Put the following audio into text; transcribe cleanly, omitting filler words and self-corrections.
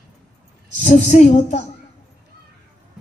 सबसे ही होता।